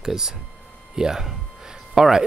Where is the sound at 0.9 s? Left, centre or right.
Centre.